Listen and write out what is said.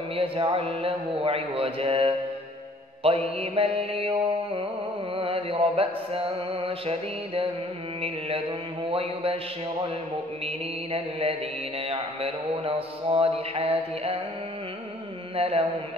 يجعل له عوجا. قيما لينذر بأسا شديدا من لدنه ويبشر المؤمنين الذين يعملون الصالحات أن لهم.